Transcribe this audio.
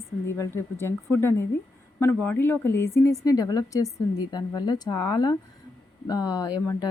ఇవాళ రేపు junk food అనేది మన బాడీలో ఒక లేజినెస్ని డెవలప్ చేస్తుంది. దానివల్ల చాలా ఏమంటారు?